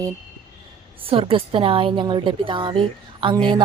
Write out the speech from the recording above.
സ്വർഗസ്ഥനായ ഞങ്ങളുടെ പിതാവേ, അങ്ങേ.